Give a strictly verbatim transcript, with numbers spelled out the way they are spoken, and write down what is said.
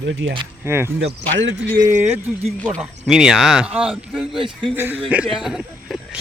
இந்த பள்ளத்திலேயே தூக்கி போட்டான். மீனியா? ஆ, திரும்பி போச்சு, திரும்பி போச்சு.